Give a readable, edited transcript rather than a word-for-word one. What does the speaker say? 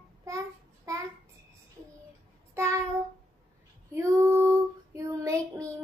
Back, back to style. You make me.